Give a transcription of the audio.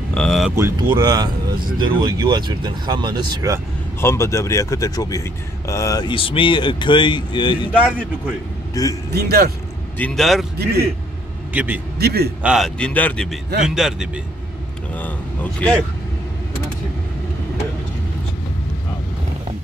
Акультура здыруагьы аӡәыр дынхама анысҳәа, хымԥада абри ақыҭаҿоуп иҳәеит. İsmi köy Dindar Dibi köyü. Dindar. Dindar? Dibi. Gibi. Dibi. А, Dindar Dibi. He. Dündar Dibi. А, окей.